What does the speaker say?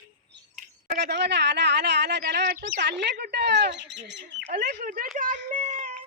बघा, बघा, आला आला आला. त्याला वाटतं चालले कुठं. अरे, कुठं चालले?